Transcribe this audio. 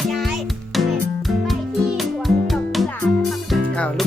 ย้าย ไปที่สวนดอกกุหลาบนะครับ อ้าว